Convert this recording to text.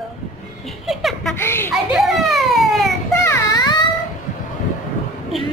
I did it!